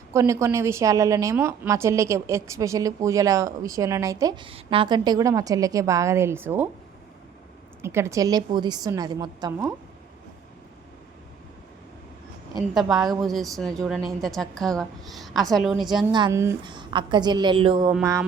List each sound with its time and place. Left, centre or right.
0.1 s a woman's voice: centre
7.8 s a woman's voice: centre
12.5 s a woman's voice: centre
16.1 s a woman's voice: centre